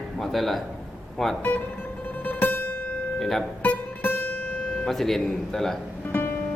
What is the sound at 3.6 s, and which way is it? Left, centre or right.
Music, left.